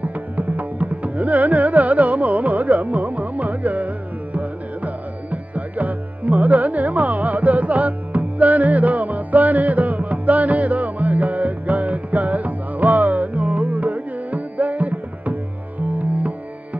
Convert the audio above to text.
Ne ne da da ma ma ga ma ma ma ga sa ne da ne sa ga ma da ne ma da sa sa ne da ma sa ne da ma sa ne da ma ga ga ga sa wa no da ge.